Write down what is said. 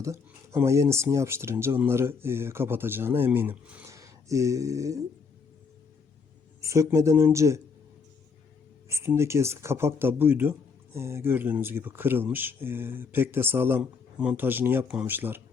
Ama yenisini yapıştırınca onları kapatacağına eminim. Sökmeden önce üstündeki eski kapak da buydu. Gördüğünüz gibi kırılmış. Pek de sağlam montajını yapmamışlar.